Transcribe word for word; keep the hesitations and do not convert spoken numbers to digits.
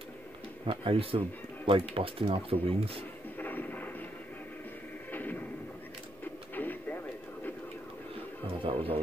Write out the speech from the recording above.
I used to like busting off the wings. I thought that was always